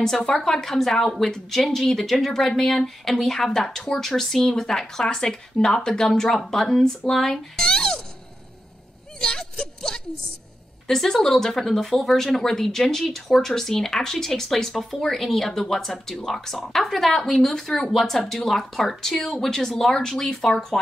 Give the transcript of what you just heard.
And so Farquaad comes out with Gingy, the gingerbread man, and we have that torture scene with that classic "not the gumdrop buttons" line. No! Not the buttons! This is a little different than the full version, where the Gingy torture scene actually takes place before any of the What's Up Duloc song. After that, we move through What's Up Duloc Part 2, which is largely Farquaad